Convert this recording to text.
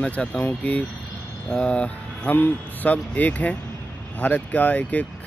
चाहता हूँ कि हम सब एक हैं। भारत का एक एक।